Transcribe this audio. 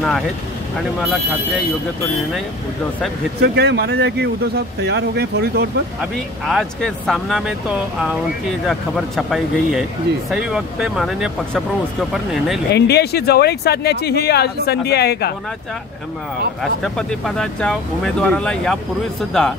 आहेत आणि मला खात्री आहे, योग्य तो निर्णय उद्धव साहेब घेतील. सर, क्या ये माना जाए कि उद्धव साहब तैयार हो गए फौरी तौर पर? अभी आज के सामना में तो उनकी जो खबर छपाई गई है, सही वक्त पे माननीय पक्षप्रमुख उसके ऊपर निर्णय ले. एनडीएशी जवळीक साधण्याची ही आज संधी आहे का? कोणाच्या राष्ट्रपती पदाच्या उमेदवाराला यापूर्वी सुद्धा.